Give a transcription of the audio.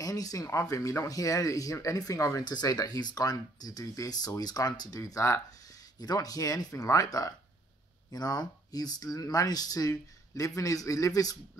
Anything of him. You don't hear anything of him to say that he's gone to do this or he's gone to do that. You don't hear anything like that. You know, he's managed to live his